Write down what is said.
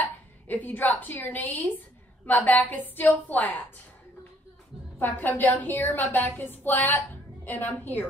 If you drop to your knees, my back is still flat. If I come down here, my back is flat and I'm here.